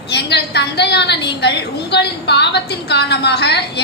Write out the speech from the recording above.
எங்கள் தந்தையான நீங்கள் உங்களின் பாவத்தின் காரணமாக.